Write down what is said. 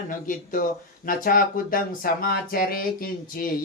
అనుగిద్దో నచాకుదం సమాచరే కించి.